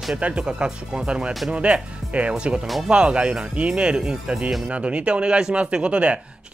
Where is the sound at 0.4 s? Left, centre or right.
Centre.